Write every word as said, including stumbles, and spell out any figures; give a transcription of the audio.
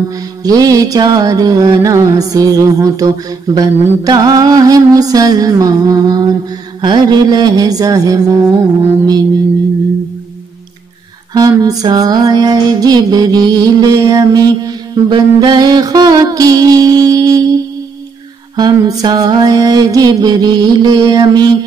ये चार अनासिर हो तो बनता है मुसलमान, हर लहज़ा है मोमिन। हमसाया जिब्रील अमी बंदे खाकी, हमसाया जिब्रील अमी।